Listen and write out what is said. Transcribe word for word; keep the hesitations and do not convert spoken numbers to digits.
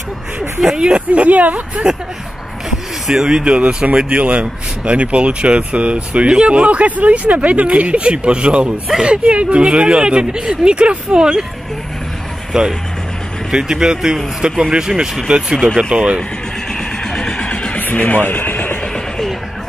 Я ее съем. Все видео, что мы делаем, они получаются, что ее Меня плохо слышно, поэтому... Не кричи, пожалуйста. Ты Я, у меня уже рядом. Микрофон. Так. Ты, тебя, ты в таком режиме, что ты отсюда готова снимать.